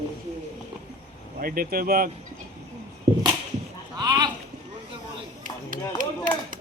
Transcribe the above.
वाईट देतोय बघ.